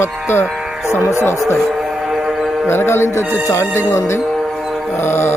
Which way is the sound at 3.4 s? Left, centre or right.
Left.